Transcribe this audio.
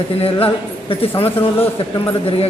ప్రతి సంవత్సరంలో సెప్టెంబర్లో జరిగే.